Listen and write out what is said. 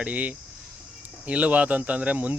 ಇಲ್ಲವಾದಂತಂದರೆ ಮುಂದೆ.